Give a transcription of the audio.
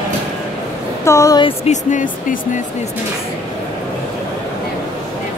Todo es business, business, business.